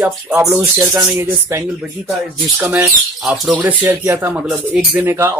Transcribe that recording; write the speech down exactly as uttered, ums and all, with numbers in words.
आप, आप लोगों से शेयर करना, ये जो स्पैंगल बजी था जिसका मैं प्रोग्रेस शेयर किया था, मतलब एक देने का।